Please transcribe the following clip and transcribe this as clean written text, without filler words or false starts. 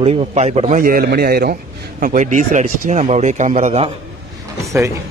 அப்படியே பாய் போட்டோமா 7 மணி ஆயிரும். நம்ம போய் டீசல் அடிச்சுட்டு நம்ம அப்படியே கிளம்புறது தான். சரி.